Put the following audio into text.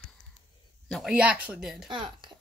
No, he actually did. Oh, okay.